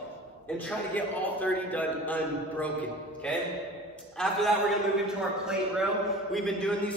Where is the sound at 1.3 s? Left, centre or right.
Centre.